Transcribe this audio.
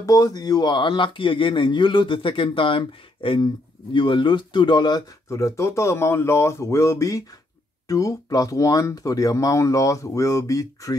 Suppose you are unlucky again and you lose the second time and you will lose $2. So the total amount lost will be 2 plus 1. So the amount lost will be $3.